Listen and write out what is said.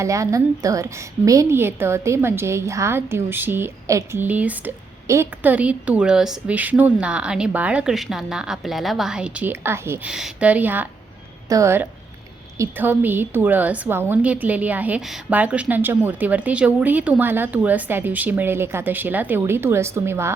झाल्यानंतर मेन येतं ते म्हणजे ह्या दिवशी ॲटलिस्ट एक तरी तुळस विष्णूंना आणि बाळकृष्णांना आपल्याला वाहायची आहे. तर इथं मी तुळस वाहून घेतलेली आहे बाळकृष्णांच्या मूर्तीवरती. जेवढी तुम्हाला तुळस त्या दिवशी मिळेल एकादशीला तेवढी तुळस तुम्ही.